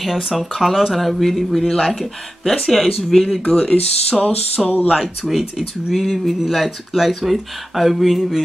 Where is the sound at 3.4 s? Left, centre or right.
Left.